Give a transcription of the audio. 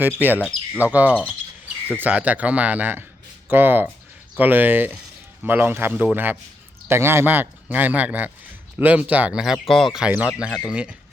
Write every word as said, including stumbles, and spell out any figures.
เคยเปลี่ยนแหละเราก็ ศึกษาจากเขามานะฮะก็ก็เลยมาลองทำดูนะครับ แต่ง่ายมากง่ายมากนะฮะเริ่มจากนะครับก็ไขน็อตนะฮะตรงนี้